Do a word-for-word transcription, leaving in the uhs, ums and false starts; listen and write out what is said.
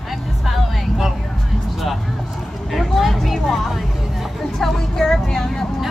I'm just following. We're going to walk until we hear a band that we